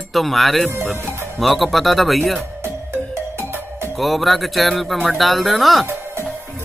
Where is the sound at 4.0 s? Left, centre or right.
Centre.